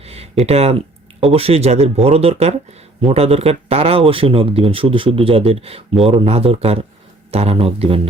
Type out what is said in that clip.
এটা অবশ্যই যাদের বড় দরকার, মোটা দরকার, তারা অবশ্যই নক দিবেন। শুধু শুধু যাদের বড় না দরকার তারা নক দিবেন না।